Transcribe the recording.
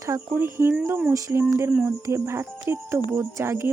ঠাকুর হিন্দু মুসলিমদের মধ্যে ভ্রাতৃত্ববোধ জাগিয়ে।